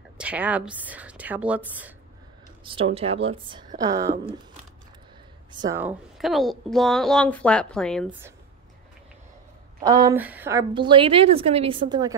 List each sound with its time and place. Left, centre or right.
0.2 s a woman's voice: centre
2.6 s a woman's voice: centre
5.7 s a woman's voice: centre
9.8 s a woman's voice: centre
10.7 s a woman's voice: centre